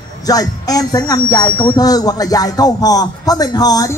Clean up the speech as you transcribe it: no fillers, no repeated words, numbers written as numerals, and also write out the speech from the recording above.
Rồi em sẽ ngâm vài câu thơ hoặc là vài câu hò. Thôi mình hò đi.